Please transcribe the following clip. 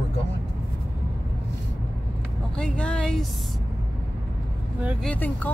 We're going. Okay, guys. We're getting cold.